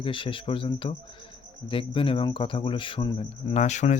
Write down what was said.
শেষ পর্যন্ত দেখবেন এবং কথাগুলো শুনবেন, না শুনে।